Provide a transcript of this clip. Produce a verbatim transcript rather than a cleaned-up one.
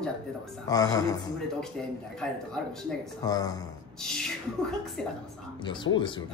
じゃってとかさ、はいはいはい、昼潰れて起きてみたいな帰るとかあるかもしれないけどさ、はいはいはい、中学生だからさ。いや、そうですよね。